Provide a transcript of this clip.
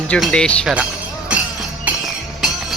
Nanjundeshwara.